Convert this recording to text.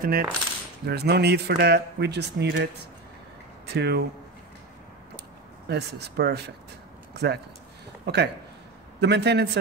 It. There's no need for that. We just need it to, this is perfect. Exactly. Okay. The maintenance